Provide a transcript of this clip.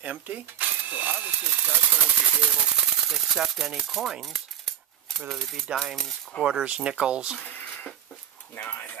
Empty. So obviously it's not going to be able to accept any coins, whether they be dimes, quarters, nickels. Now I